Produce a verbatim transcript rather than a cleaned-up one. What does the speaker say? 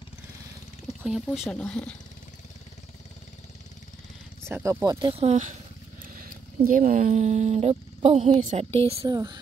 Không nhớ bút sợ nó hả? Sợ cái bọt thế không? Vậy mà đó bao nhiêu sợ đi sao?